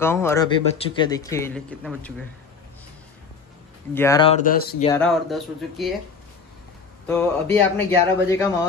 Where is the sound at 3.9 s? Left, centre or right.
Centre; by 4.9 s left.